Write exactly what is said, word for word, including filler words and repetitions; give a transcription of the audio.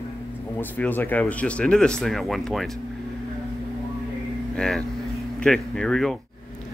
Almost feels like I was just into this thing at one point. Man. Okay, here we go.